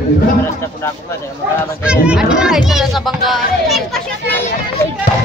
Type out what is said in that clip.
Ano na, isa na sa banggaan.